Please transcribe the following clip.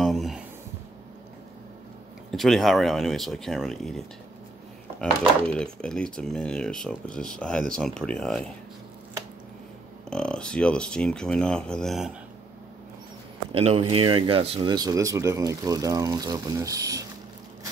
It's really hot right now anyway, so I can't really eat it. I have to wait at least a minute or so because I had this on pretty high. See all the steam coming off of that. And over here I got some of this, so this will definitely cool down once I open this.